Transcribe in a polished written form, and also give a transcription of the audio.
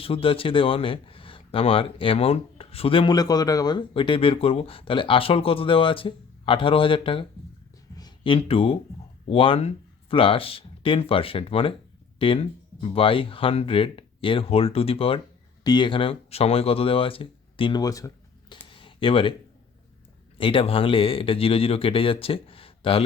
সুদ আছে দেওয়া মানে আমার অ্যামাউন্ট সুদে মূলে কত টাকা পাবে, ওইটাই বের করব। তাহলে আসল কত দেওয়া আছে? 18,000 টাকা, ইন্টু 1 প্লাস 10%, মানে 10 বাই 100 এর whole to the power t। এখানে সময় কত দেওয়া আছে? 3 বছর। এবারে এইটা ভাঙলে এটা জিরো জিরো কেটে যাচ্ছে, তাহলে।